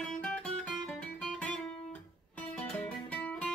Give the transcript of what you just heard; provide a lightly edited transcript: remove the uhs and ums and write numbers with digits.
(no speech)